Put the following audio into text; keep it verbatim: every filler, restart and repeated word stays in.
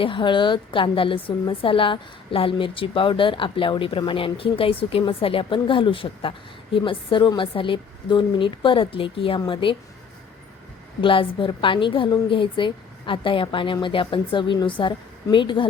हळद, कांदा लसूण मसाला, लाल मिरची पावडर, आपल्या आवडीप्रमाणे आणखीन काही सुके मसाले आपण घालू शकता. हे म सर्व मसाले दोन मिनिट परतले की यामध्ये ग्लासभर पाणी घालून घ्यायचे. आता या पाण्यामध्ये आपण चवीनुसार मीठ घालून.